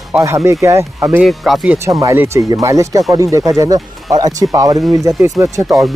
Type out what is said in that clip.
और हमें क्या है, हमें काफ़ी अच्छा माइलेज चाहिए। माइलेज के अकॉर्डिंग देखा जाए ना, और अच्छी पावर भी मिल जाती है इसमें, अच्छा टॉर्क।